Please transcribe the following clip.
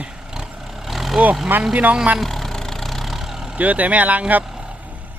โอ้ มันพี่น้องมัน เจอแต่แม่ลังครับ